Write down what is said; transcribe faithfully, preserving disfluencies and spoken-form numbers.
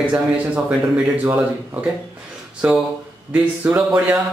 Examinations of intermediate zoology. Okay, so these pseudopodia.